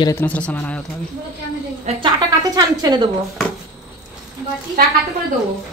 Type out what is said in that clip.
इतना सारा सामान आया था अभी। চাটা কাতে ছেনে দেবো, চা কাতে করে দেবো।